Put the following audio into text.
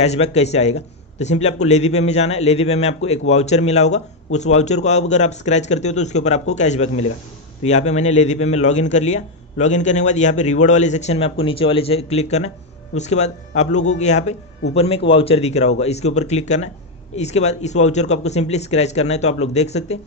Cashback कैसे आएगा। तो सिंपली आपको लेज़ीपे में जाना है। लेज़ीपे में आपको एक वाउचर मिला होगा, उस वाउचर को अगर आप स्क्रैच करते हो तो उसके ऊपर आपको कैशबैक मिलेगा। तो यहाँ पे मैंने लेज़ीपे में लॉगिन कर लिया। लॉगिन करने के बाद यहाँ पे रिवॉर्ड वाले सेक्शन में आपको नीचे वाले से क्लिक करना है। उसके बाद आप लोगों को यहाँ पे ऊपर में एक वाउचर दिख रहा होगा, इसके ऊपर क्लिक करना है। इसके बाद इस वाउचर को आपको सिंपली स्क्रैच करना है। तो आप लोग देख सकते हैं।